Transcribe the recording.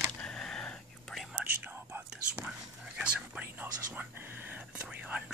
You pretty much know about this one. I guess everybody knows this one. 300.